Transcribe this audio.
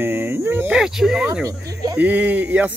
Pertinho. E a